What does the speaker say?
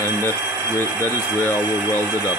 And that is where I will weld it up.